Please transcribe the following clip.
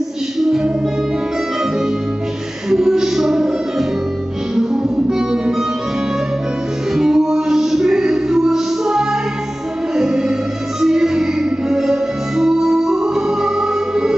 Essas flores nas portas da rua, os espíritos sem saber se ainda sou.